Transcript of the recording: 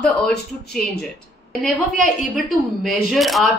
The urge to change it. Whenever we are able to measure our